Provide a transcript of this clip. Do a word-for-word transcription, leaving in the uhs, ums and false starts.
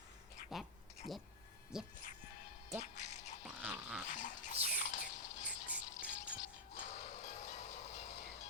Yep, yep, yep, yep.